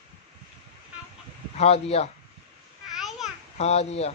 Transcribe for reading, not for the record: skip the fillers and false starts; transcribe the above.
Hadiya. Hadiya.